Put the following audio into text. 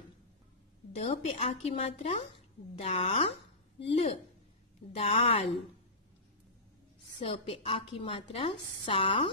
The पे आ की मात्रा दा ल, दाल। स पे आ की मात्रा सा।